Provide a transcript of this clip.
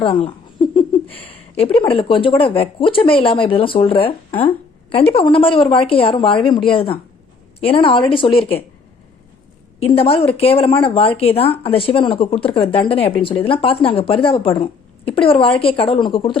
சொல்கிறாங்களாம். எப்படி மடல கொஞ்சம் கூட கூச்சமே இல்லாமல் இப்படிலாம் சொல்கிற? கண்டிப்பாக உன்ன மாதிரி ஒரு வாழ்க்கையை யாரும் வாழவே முடியாது தான். ஏன்னா நான் ஆல்ரெடி சொல்லியிருக்கேன், இந்த மாதிரி ஒரு கேவலமான வாழ்க்கை தான் அந்த சிவன் உனக்கு கொடுத்துருக்கிற தண்டனை அப்படின்னு சொல்லி. இதெல்லாம் பார்த்து நாங்கள் பரிதாபப்படுறோம். இப்படி ஒரு வாழ்க்கையை கடவுள் உனக்கு கொடுத்து.